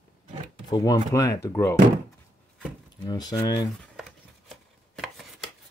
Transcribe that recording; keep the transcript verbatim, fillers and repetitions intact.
for one plant to grow. You know what I'm saying?